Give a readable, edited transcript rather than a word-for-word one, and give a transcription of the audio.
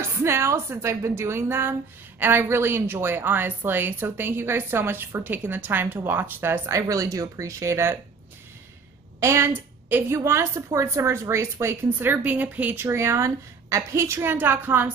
Now since I've been doing them, and I really enjoy it, honestly. So thank you guys so much for taking the time to watch this. I really do appreciate it. And if you want to support Summer's Raceway, consider being a Patreon at patreon.com.